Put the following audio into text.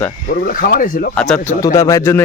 গরুগুলো খামারে ছিল। আচ্ছা, তোতা ভাইয়ের জন্য।